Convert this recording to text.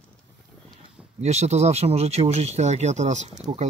Jeszcze to zawsze możecie użyć tak jak ja teraz pokazuję.